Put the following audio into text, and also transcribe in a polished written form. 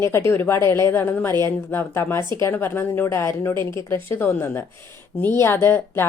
എന്നെക്കാട്ടി ഒരുപാട് ഇളയതാണെന്നും അറിയാൻ തമാശയ്ക്കാണ് പറഞ്ഞത് നിന്നോട്, ആര്യനോട് എനിക്ക് ക്രഷ് തോന്നുന്നത്. നീ അത്.